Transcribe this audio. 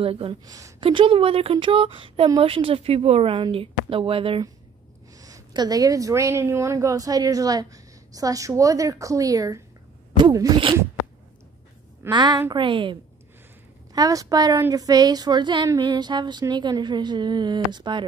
Control the weather. Control the emotions of people around you. The weather. Because like if it's raining and you want to go outside, you're just like, slash weather clear. Boom. Minecraft. Have a spider on your face for 10 minutes. Have a snake on your face. Spider.